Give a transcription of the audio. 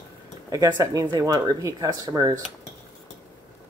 I guess that means they want repeat customers.